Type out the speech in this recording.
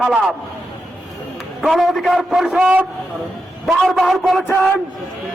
সালাম। গণ অধিকার পরিষদ বারবার বলেছেন।